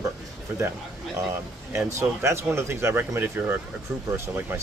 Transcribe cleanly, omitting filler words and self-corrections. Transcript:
For them. And so that's one of the things I recommend if you're a crew person like myself.